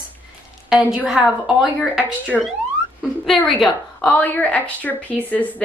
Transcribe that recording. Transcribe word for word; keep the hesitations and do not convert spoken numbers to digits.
And you have all your extra, there we go, all your extra pieces there.